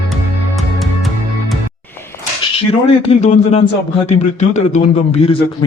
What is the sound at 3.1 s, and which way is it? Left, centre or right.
A man's voice, left.